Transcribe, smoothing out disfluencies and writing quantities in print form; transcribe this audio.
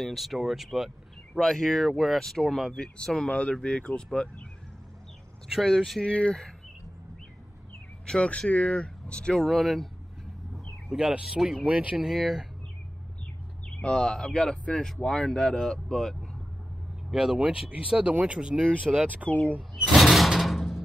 In storage, but right here where I store some of my other vehicles. But the trailer's here, truck's here, still running. We got a sweet winch in here. I've got to finish wiring that up, but yeah, the winch, he said the winch was new, so that's cool.